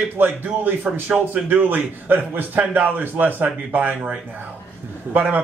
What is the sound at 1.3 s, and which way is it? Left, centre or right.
A man's voice, right.